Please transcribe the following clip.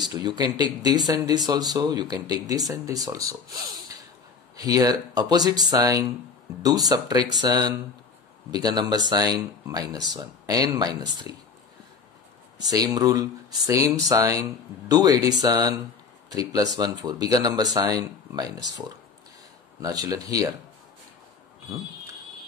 2. You can take this and this also, you can take this and this also. Here opposite sign, do subtraction, bigger number sign minus 1 and minus 3. Same rule, same sign, do addition, 3 plus 1 4, bigger number sign minus 4. Now children, here.